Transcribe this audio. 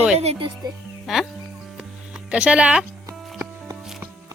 होय. हा, कशाला?